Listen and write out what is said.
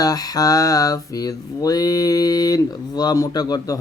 হাফিযিন, য মোটা করতে।